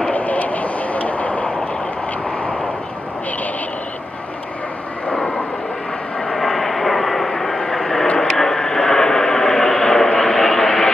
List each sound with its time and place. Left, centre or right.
0.1 s vehicle: left
5.1 s vehicle: left
6.3 s vehicle: centre